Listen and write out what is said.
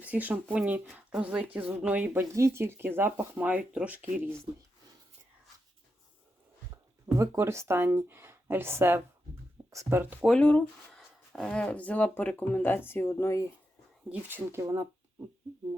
Всі шампуні розлиті з одної баді, тільки запах мають трошки різний. В використанні Elseve експерт кольору. Взяла по рекомендації одної дівчинки, вона